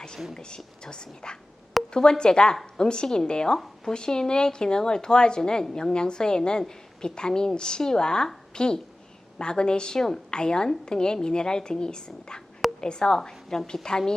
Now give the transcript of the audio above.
하시는 것이 좋습니다. 두 번째가 음식인데요. 부신의 기능을 도와주는 영양소에는 비타민 C와 B, 마그네슘, 아연 등의 미네랄 등이 있습니다. 그래서 이런 비타민